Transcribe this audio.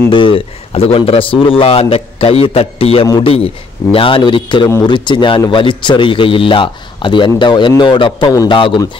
അതുകൊണ്ട് റസൂലുള്ളാഹിന്റെ കൈ തട്ടിയ മുടി ഞാൻ ഒരിക്കലും മുറിച്ച് ഞാൻ വലിച്ചെറിയുകയില്ല, അത് എന്നോടൊപ്പം ഉണ്ടാകും.